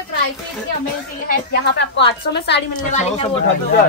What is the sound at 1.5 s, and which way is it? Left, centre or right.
A woman's voice, left.